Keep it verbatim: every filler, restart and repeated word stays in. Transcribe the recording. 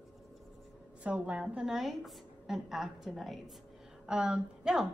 So lanthanides and actinides. Um, now,